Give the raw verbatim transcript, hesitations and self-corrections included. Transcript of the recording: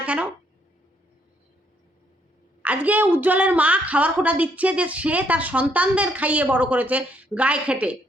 কেন? আজকে উজ্জ্বলের মা খাওয়ার খোটা দিচ্ছে যে সে তার সন্তানদের খাইয়ে বড় করেছে গায়ে খেটে।